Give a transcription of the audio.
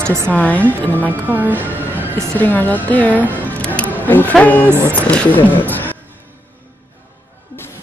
To sign, and then my car is sitting right out there. And Chris. Let's go do that.